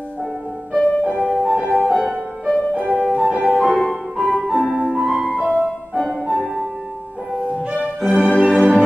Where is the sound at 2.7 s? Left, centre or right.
Right.